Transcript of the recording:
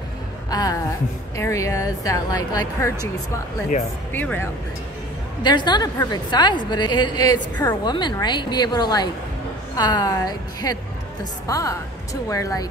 areas that like her G spot. Let's be real. There's not a perfect size, but it's per woman, right? Be able to like hit the spot to where like.